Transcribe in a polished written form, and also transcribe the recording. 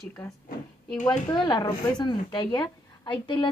Chicas. Igual toda la ropa es unitalla. Hay telas.